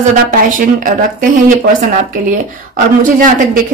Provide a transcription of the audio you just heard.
ज्यादा पैशन रखते हैं ये पर्सन आपके लिए। और मुझे जहां तक दिख